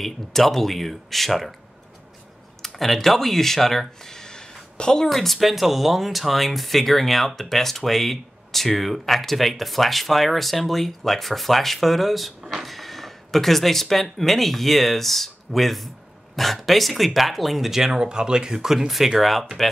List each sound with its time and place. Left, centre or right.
0.0 s speech: centre
2.6 s speech: centre
4.0 s a sound: centre
5.1 s speech: centre
18.0 s speech: centre